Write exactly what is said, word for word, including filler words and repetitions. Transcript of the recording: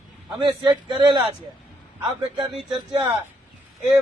અમે સેટ કરેલા છે. આ પ્રકારની ચર્ચા એ.